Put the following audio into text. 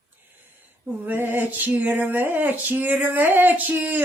Вечір, вечір, вечір.